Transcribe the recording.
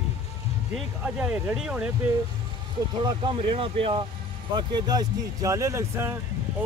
ٹھیک، اجے اے ریڈی ہونے پے، کوئی تھوڑا کم رہنا پیا، باقاعدہ اس کی جالے لگسن۔